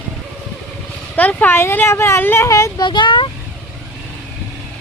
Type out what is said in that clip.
तर फायनली आपण आले आहेत बघा.